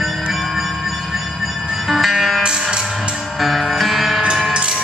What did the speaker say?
(no speech)